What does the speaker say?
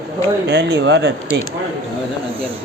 પહેલી વાર જ તે. હવે છે ને અત્યારે.